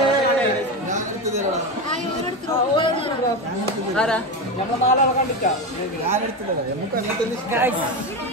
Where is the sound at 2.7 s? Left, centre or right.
Centre.